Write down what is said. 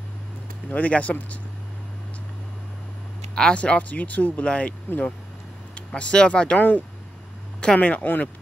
You know, they got something. I said off to YouTube, but like, you know, myself, I don't comment on the